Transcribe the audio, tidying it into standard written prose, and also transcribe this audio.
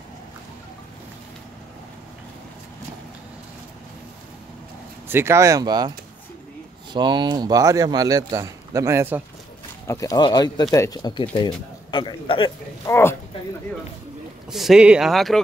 Sí caben, va. Son varias maletas. Dame esa. Ok, oh, ahorita te echo. Aquí te ayudo. Ok, está bien. Oh. Sí, ajá, creo.